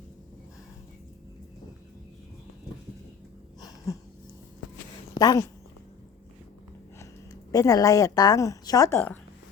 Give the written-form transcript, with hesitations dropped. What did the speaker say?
ตัง เป็นอะไรอะตังช็อตเหรอ?